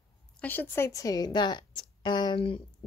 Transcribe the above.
I should say too that